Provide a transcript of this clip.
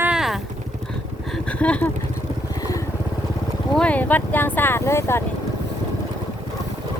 โอ้ย วัดอย่างสะอาดเลยตอนนี้